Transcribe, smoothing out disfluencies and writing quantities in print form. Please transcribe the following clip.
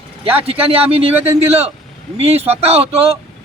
या ठिकाणी आम्ही निवेदन दिलं. मी स्वतः होतो.